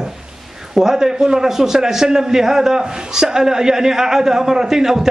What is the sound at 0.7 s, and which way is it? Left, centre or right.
A man's voice, centre.